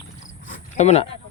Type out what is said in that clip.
Tama na.